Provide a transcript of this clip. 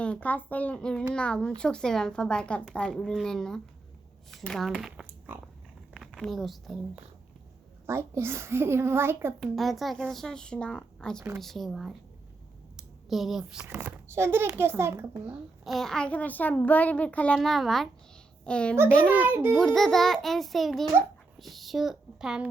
Castell'in ürününü aldım. Çok seviyorum Faber-Castell ürünlerini. Şuradan ne gösteriyorsun? Like gösteriyorum. Like atın. Evet arkadaşlar, şuradan açma şeyi var. Geri yapıştır. Şöyle direkt göster kabından. Arkadaşlar böyle bir kalemler var. Benim burada da en sevdiğim şu pembe.